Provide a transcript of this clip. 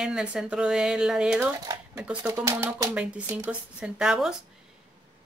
En el centro de Laredo. Me costó como 1.25 centavos.